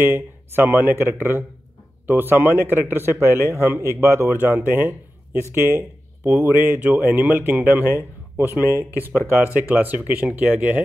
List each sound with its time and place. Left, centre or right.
0.0 s a man's voice: right